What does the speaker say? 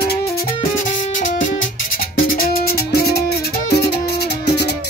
(no speech)